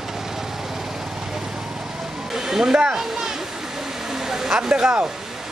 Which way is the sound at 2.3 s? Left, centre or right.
Centre.